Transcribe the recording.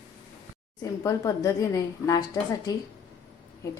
Simple पद्धतीने नाश्त्यासाठी हे.